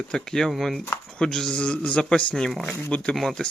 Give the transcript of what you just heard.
Так я в мене хоч запасні маю, буду мати.